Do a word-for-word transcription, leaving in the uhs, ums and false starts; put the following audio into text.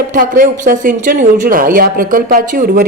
ठाकरे उपसा सिंचन योजना या प्रकल्पाची उर्वरित.